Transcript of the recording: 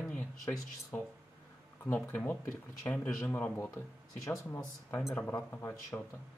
6 часов. Кнопкой Mode переключаем режим работы. Сейчас у нас таймер обратного отсчета.